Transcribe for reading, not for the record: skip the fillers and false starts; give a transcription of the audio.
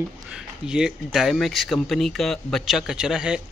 ये डायमैक्स कंपनी का बच्चा कचरा है।